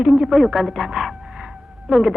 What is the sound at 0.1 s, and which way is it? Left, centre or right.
Speech, centre.